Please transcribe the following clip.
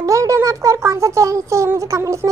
अगले वीडियो में आपको और कौन सा चैलेंज चाहिए मुझे कमेंट्स में।